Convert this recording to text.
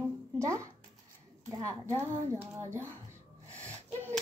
যা যা যা যা যা।